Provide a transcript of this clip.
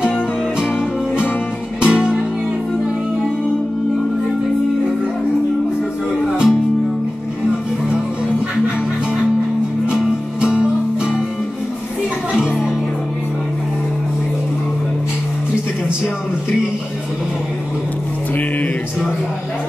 Triste canción de Tri. Tri.